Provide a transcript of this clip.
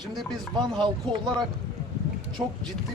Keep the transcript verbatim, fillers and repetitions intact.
Şimdi biz Van halkı olarak çok ciddi.